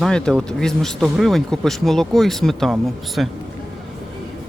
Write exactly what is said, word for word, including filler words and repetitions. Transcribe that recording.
Знаєте, от візьмеш сто гривень, купиш молоко і сметану. Все.